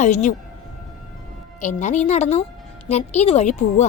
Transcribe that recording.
കഴിഞ്ഞു. എന്നാ നീ നടന്നോ, ഞാൻ ഇതുവഴി പോവാ.